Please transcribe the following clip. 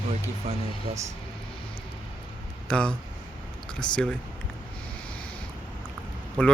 Ой, який файний якраз. Та, красивий. У Львові.